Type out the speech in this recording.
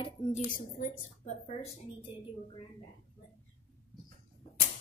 And do some flips, but first I need to do a ground back flip.